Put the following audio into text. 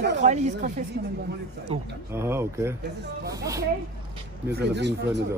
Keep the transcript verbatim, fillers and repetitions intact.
Freilich ist gerade festgenommen worden. Oh. Aha, okay. Okay. Wir sind auf jeden Fall nicht da.